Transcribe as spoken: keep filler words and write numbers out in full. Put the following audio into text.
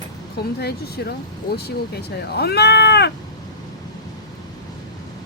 검사해 주시러 오시고 계셔요. 엄마!